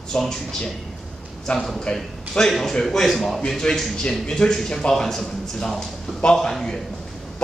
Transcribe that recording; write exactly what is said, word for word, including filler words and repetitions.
双曲线，这样可不可以？所以同学，为什么圆锥曲线？圆锥曲线包含什么？你知道吗？包含圆。